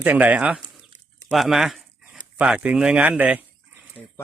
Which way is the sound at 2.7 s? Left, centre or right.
Centre.